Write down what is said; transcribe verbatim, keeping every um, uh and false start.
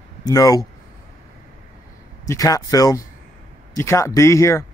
No. You can't film. You can't be here.